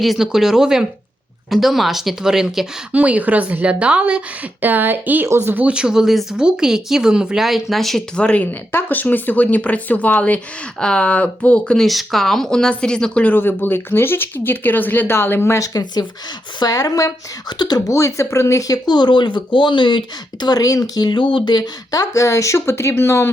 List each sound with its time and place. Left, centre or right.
0.0 s speech: centre
2.9 s speech: centre
5.6 s speech: centre
8.2 s speech: centre
11.9 s speech: centre
13.3 s speech: left
15.5 s a woman's voice: left
17.9 s speech: left
18.7 s speech: left
21.1 s speech: left